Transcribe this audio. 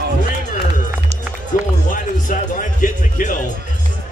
Kramer going wide to the sideline, getting the kill.